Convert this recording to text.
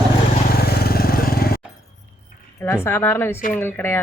இதெல்லாம் சாதாரண விஷயங்கள் கிடையாது.